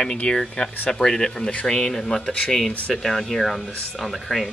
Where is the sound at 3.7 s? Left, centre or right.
Centre.